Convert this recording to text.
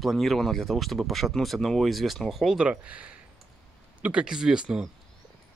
Спланировано для того, чтобы пошатнуть одного известного холдера. Ну, как известного.